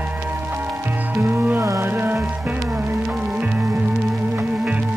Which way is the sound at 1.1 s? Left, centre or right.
Right.